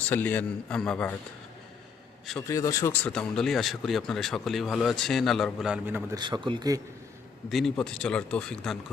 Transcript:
সাল্লিয়ান আম্মা বা'দ। সুপ্রিয় দর্শক শ্রোতামণ্ডলী, আশা করি আপনারা সকলেই ভালো আছেন। আল্লাহ রাব্বুল আলামিন আমাদের সকলকে দ্বীনি পথে চলার তৌফিক দান।